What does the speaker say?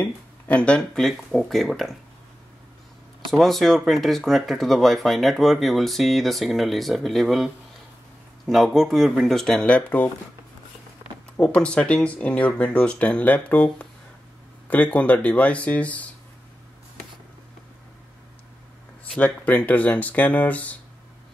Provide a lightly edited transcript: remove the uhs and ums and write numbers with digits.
And then click OK button. So once your printer is connected to the Wi-Fi network, you will see the signal is available. Now go to your Windows 10 laptop, open settings in your Windows 10 laptop, click on the devices, select printers and scanners.